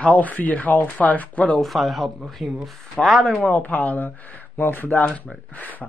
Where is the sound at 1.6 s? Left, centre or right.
Centre.